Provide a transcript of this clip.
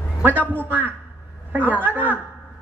ไม่ต้องพูดมาก ถ้าอยาก เอาเงินมา ปล้น